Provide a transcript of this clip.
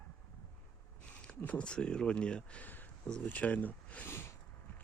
Ну, це іронія, звичайно.